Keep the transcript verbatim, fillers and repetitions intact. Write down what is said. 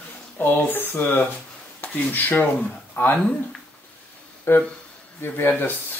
Auf äh, dem Schirm an. Äh, wir werden das